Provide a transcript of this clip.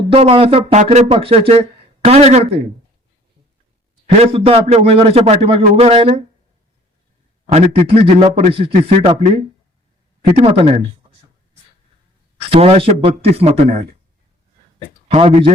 उद्धव बाळासाहेब ठाकरे पक्षाचे कार्यकर्ते हे सुद्धा आपल्या उमेदवाराच्या पाठीमागे उभे राहिले आणि तिथली जिल्हा परिषदची सीट आपली किती मताने आली? 1632 मताने आली. हा विजय.